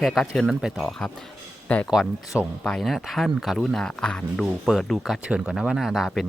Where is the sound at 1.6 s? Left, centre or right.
Left.